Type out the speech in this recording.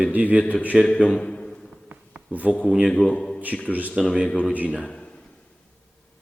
Sprawiedliwie, to cierpią wokół niego ci, którzy stanowią jego rodzinę.